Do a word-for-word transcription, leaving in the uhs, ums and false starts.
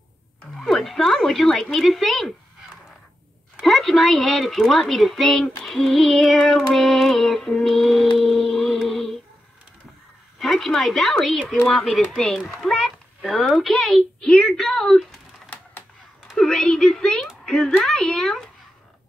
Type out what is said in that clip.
What song would you like me to sing? Touch my head if you want me to sing Here With Me. Touch my belly if you want me to sing Let. Okay, here goes. Ready to sing? 'Cause I am.